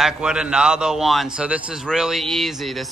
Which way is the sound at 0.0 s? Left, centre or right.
Centre.